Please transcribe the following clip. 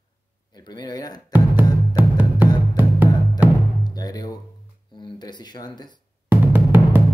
El primero era ta ta ta ta ta ta ta ta. Le agrego un tresillo antes.